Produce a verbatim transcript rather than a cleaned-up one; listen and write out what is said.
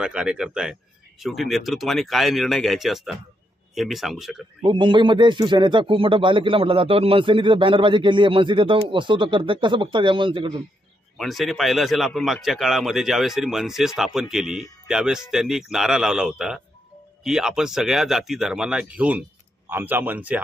कार्यकर्ता आहे. शेवटी नेतृत्वाने काय निर्णय घ्यायचे असतात हे मी सांगू शकत नाही. मग मुंबईमध्ये शिवसेनेचा खूप मोठा बालेकिल्ला म्हटला जातो आणि मनसेने तिथं बॅनरबाजी केली आहे, मनसे तिथं वस्तू करते, कसं बघतात या मनसेकडून? मनसेने पाहिलं असेल आपण मागच्या काळामध्ये ज्यावेळेस त्यांनी मनसे स्थापन केली त्यावेळेस त्यांनी एक नारा लावला होता की आपण सगळ्या जाती धर्मांना घेऊन आमचा मनसे.